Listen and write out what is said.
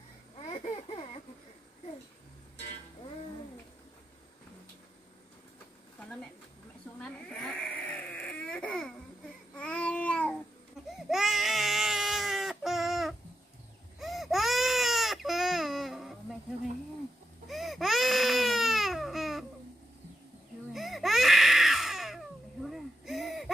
Còn nó mẹ xuống đó, mẹ xuống đó. Mẹ thương ấy. Mẹ thương. Mẹ thương.